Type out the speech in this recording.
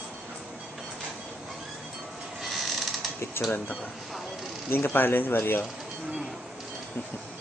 Picturean ta ka. Diin ka pa halin, sa baryo?